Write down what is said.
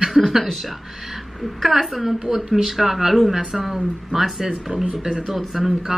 Așa. Ca să mă pot mișca ca lumea, să masez produsul peste tot, să nu-mi